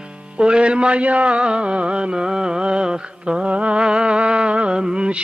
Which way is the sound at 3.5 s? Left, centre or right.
Right.